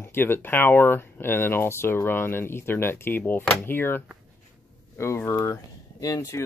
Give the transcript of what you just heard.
Give it power, and then also run an Ethernet cable from here over into